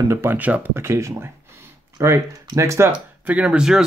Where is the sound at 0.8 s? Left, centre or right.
Right.